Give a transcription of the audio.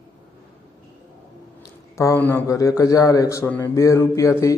ભાવનગર 1102 રૂપિયાથી.